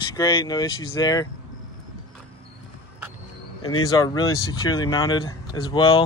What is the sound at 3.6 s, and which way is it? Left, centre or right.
Speech, left.